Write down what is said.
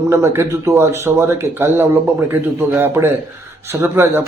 તમને મેં કીધું હતું આજ સવારે કે કાલના વ્લોગમાં પણ કીધું હતું કે આપણે સરપ્રાઈઝ.